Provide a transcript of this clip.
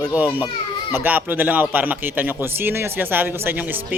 Mag-upload na lang ako para makita nyo kung sino yung sinasabi ko sa inyong.